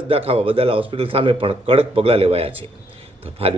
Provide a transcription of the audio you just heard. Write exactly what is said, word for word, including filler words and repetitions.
દાખવવા બદલ આ હોસ્પિટલ સામે પણ કડક પગલાં લેવાયા છે. તો ફાયર.